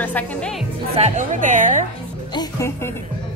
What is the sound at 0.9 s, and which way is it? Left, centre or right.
Speech, right.